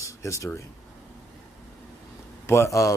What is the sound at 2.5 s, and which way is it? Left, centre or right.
Speech, left.